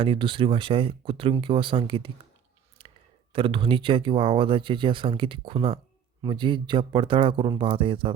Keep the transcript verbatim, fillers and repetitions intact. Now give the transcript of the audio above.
आणि दुसरी भाषा आहे कृत्रिम किंवा सांकेतिक. तर ध्वनीच्या किंवा आवाजाच्या ज्या सांकेतिक खुणा, म्हणजे ज्या पडताळा करून पाहता येतात.